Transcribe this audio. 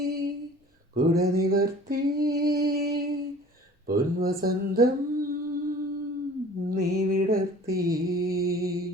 കുടനിവർത്തി പൊൻവസന്തം നീ വിടർത്തി.